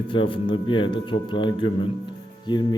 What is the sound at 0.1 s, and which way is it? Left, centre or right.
A man's voice, centre.